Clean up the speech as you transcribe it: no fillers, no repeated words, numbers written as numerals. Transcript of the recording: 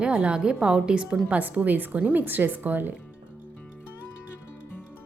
అలాగే పావు tea spoon పసుపు వేసుకొని మిక్స్ చేసుకోవాలి.